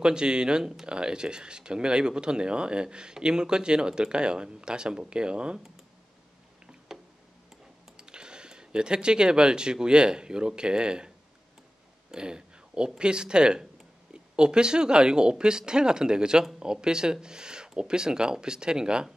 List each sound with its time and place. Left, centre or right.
0.0 s speech: right
6.9 s tick: centre
8.0 s speech: right
12.1 s speech: right